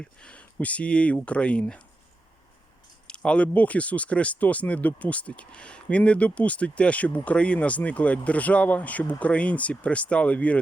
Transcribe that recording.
усієї України. Але Бог Ісус Христос не допустить. Він не допустить те, щоб Україна зникла як держава, щоб українці перестали вірити.